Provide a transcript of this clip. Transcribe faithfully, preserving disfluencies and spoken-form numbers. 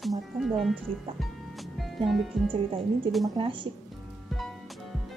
Sematkan dalam cerita, yang bikin cerita ini jadi makin asyik.